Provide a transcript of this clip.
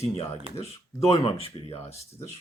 Zeytinyağı gelir. Doymamış bir yağ asitidir.